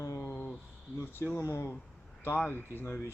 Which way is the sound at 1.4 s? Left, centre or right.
Left.